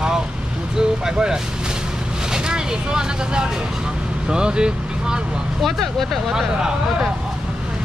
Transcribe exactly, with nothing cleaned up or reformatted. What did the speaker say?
好，五只五百块来。哎，刚才你说的那个是要留吗？什么东西？菊花乳啊。我的，我的，我的，我的。